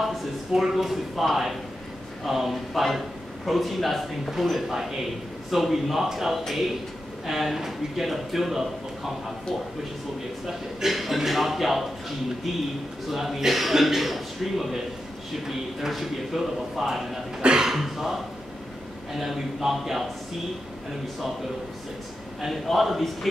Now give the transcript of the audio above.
Hypothesis, 4 goes to 5 by the protein that's encoded by A. So we knocked out A, and we get a buildup of compound 4, which is what we expected. And we knocked out gene D, so that means everything upstream of it there should be a buildup of 5, and that's exactly what we saw. And then we knocked out C, and then we saw a buildup of 6. And in all of these cases,